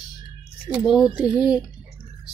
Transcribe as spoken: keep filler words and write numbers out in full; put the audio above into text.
बहुत ही।